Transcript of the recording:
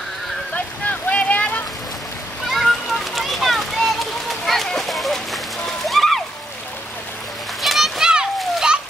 Your butt's not wet, Adam? We got wet. Get in there!